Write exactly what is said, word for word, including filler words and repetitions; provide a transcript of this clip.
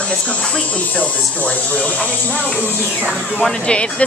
Has completely filled the storage room and is now oozing from the door. One of Jade. This.